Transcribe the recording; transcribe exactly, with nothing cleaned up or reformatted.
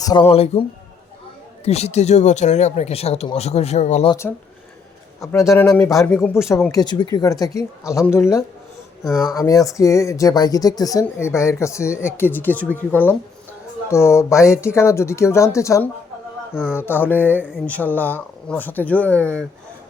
আসসালামু আলাইকুম, কৃষিতে জৈব চ্যানেলে আপনাকে স্বাগতম। আশা করি সবাই ভালো আছেন। আপনারা জানেন আমি ভার্মি কম্পোস্ট এবং কেঁচু বিক্রি করে থাকি। আলহামদুলিল্লাহ, আমি আজকে যে বাইকে দেখতেছেন এই ভাইয়ের কাছে এক কেজি কেঁচু বিক্রি করলাম। তো ভাইয়ের ঠিকানা যদি কেউ জানতে চান তাহলে ইনশাল্লাহ ওনার সাথে।